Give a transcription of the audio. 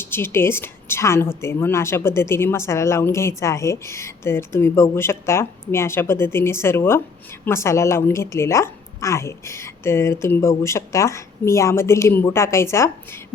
ची टेस्ट छान होते, म्हणून अशा पद्धतीने मसाला लावून घ्यायचा आहे. तर तुम्ही बघू शकता, मी अशा पद्धतीने सर्व मसाला लावून घेतलेला आहे. तर तुम्ही बघू शकता, मी यामध्ये लिंबू टाकायचा.